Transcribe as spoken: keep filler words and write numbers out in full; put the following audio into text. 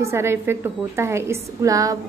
सारा इफेक्ट होता है इस गुलाब।